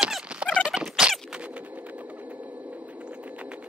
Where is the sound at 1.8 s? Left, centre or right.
Right.